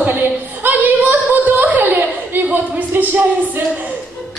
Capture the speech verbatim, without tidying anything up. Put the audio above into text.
Они вот мудохали, и вот мы встречаемся.